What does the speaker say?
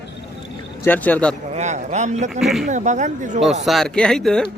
चार चार दात. राम लखन ना, बघा ना ते. हो, सारखे आहेत.